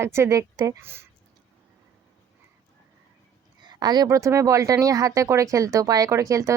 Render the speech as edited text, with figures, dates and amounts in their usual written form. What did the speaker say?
লাগছে দেখতে। আগে প্রথমে বলটা নিয়ে হাতে করে খেলতো, পায়ে করে খেলতো।